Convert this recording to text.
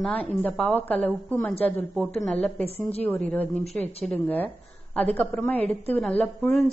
இந்த பாவக்காயில் உப்பு மஞ்சாத்தூள் போட்டு நல்லா பிசைஞ்சு ஒரு 20 நிமிஷம் வச்சிடுங்க. அதுக்கப்புறமா எடுத்து நல்லா புழிஞ்சு.